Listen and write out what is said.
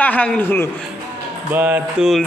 Tahang dulu. Batul.